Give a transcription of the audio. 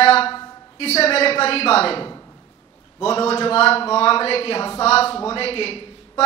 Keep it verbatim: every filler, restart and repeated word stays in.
इसे मेरे करीब आने दो। वो नौजवान मामले की हसास होने के।